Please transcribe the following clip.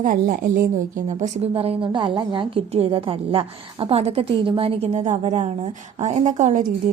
അല്ലേ എന്ന് ചോദിക്കുന്നത്. അപ്പോൾ സിബിൻ പറയുന്നുണ്ട്, അല്ല ഞാൻ ക്വിറ്റ് ചെയ്തതല്ല, അപ്പോൾ അതൊക്കെ തീരുമാനിക്കുന്നത് അവരാണ് എന്നൊക്കെ ഉള്ള രീതിയിൽ.